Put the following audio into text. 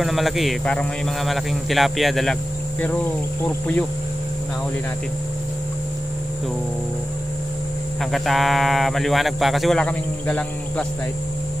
Na malaki eh, parang may mga malaking tilapia, dalag. Pero puro puyo yung nahuli natin. So hanggat maliwanag pa kasi wala kaming dalang flashlight.